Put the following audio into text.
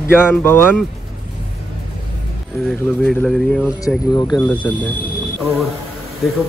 विज्ञान भवन, ये देख लो भीड़ लग रही है और चेकिंग होके अंदर चल रहे हैं। और देखो।